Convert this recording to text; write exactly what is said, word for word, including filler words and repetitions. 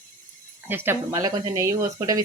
Just అప్పుడు మళ్ళీ కొంచెం నెయ్యి పోసుకుంటే.